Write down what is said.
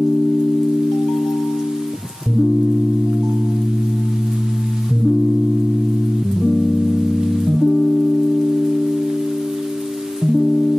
(no speech)